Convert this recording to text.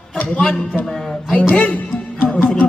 สักวัน จะมา ไอ้ทิน หาอุศนี